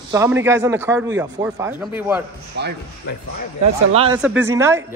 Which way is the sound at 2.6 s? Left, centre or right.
Right.